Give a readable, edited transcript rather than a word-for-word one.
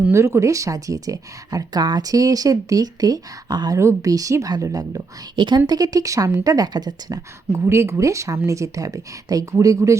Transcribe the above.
সুন্দর করে সাজিয়েছে। আর কাছে এসে দেখতে আরও বেশি ভালো লাগলো। এখান থেকে ঠিক সামনেটা দেখা যাচ্ছে না, ঘুরে ঘুরে সামনে যেতে হবে। তাই ঘুরে ঘুরে।